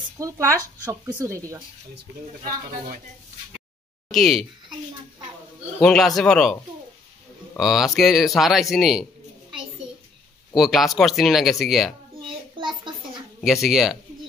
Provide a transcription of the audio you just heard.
School class সবকিছু ready হয়। কি কোন ক্লাসে পড়ো? ও, আজকে স্যার আইসিনি? কো ক্লাস করছিনি না গেছে গিয়া? ক্লাস করছে না। গেছে গিয়া।